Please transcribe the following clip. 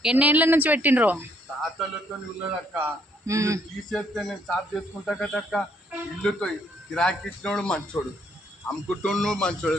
ఎన్నేళ్ళ నుంచి పెట్టిండ్రు? తాతలతో ఉన్నదక్క. ఇల్లు తీసేస్తే నేను సాఫ్ చేసుకుంటా కదక్క. ఇల్లుతో కిరాకి ఇచ్చినోడు మంచోడు, అమ్ముకుంటున్నాడు మంచోడు.